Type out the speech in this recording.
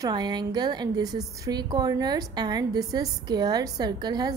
Triangle, and this is three corners, and this is square. Circle has